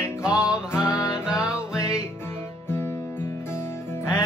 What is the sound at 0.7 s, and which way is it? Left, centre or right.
Music, left.